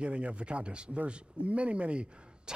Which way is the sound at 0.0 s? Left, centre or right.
Right.